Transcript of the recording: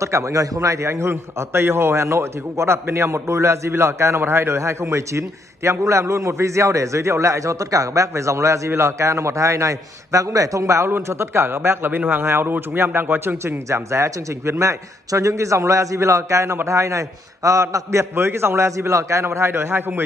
Tất cả mọi người, hôm nay thì anh Hưng ở Tây Hồ, Hà Nội thì cũng có đặt bên em một đôi loa JBL K512 đời 2019. Thì em cũng làm luôn một video để giới thiệu lại cho tất cả các bác về dòng loa JBL K512 này. Và cũng để thông báo luôn cho tất cả các bác là bên Hoàng Hà Audio chúng em đang có chương trình giảm giá, chương trình khuyến mại cho những cái dòng loa JBL K512 này. Đặc biệt với cái dòng loa JBL K512 đời 2019.